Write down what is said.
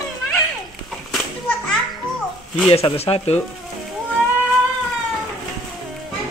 Itu buat aku. Iya, satu-satu. Wow.